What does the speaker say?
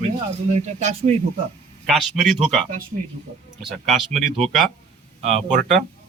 আর হলো এটা কাশ্মীরি ধোকা। কাশ্মীরি ধোকা। কাশ্মীরি ধোকা। আচ্ছা, কাশ্মীরি ধোকা। পরেরটা?